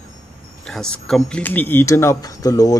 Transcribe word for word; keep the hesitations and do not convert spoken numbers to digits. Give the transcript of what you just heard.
It has completely eaten up the lower